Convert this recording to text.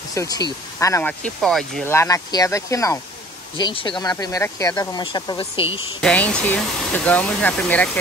O seu tio. Ah, não, aqui pode. Lá na queda aqui não. Gente, chegamos na primeira queda, vou mostrar pra vocês. Gente, chegamos na primeira queda.